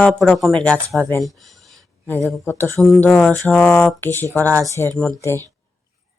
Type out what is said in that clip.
রকমের গাছ পাবেন। এই দেখুন কত সুন্দর সব কৃষি করা আছে এর মধ্যে।